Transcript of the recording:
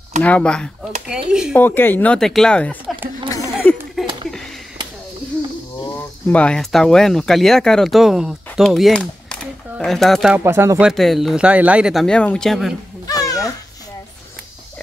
Ah, va. Ok. Ok, no te claves. Vaya, está bueno. Calidad, Carol, todo bien. Estaba pasando fuerte el aire también, va mucha, pero.